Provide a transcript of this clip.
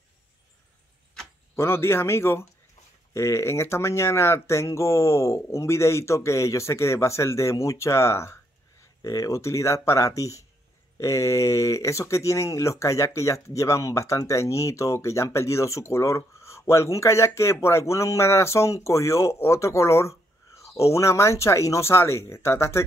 Buenos días, amigos. En esta mañana tengo un videito que yo sé que va a ser de mucha utilidad para ti. Esos que tienen los kayaks que ya llevan bastante añito, que ya han perdido su color, o algún kayak que por alguna razón cogió otro color o una mancha y no sale. Trataste